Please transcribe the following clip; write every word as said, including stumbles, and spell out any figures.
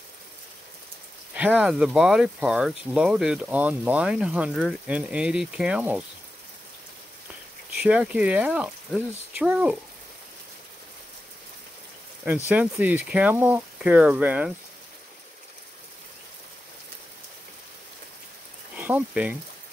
Had the body parts loaded on nine hundred eighty camels. Check it out. This is true. And sent these camel caravans humping.